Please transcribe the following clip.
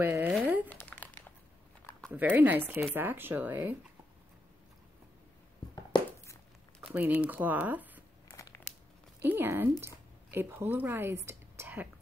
With a very nice case, actually. Cleaning cloth and a polarized